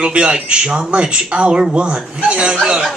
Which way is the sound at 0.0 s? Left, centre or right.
Right.